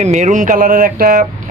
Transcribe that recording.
Maroon কালারের একটা।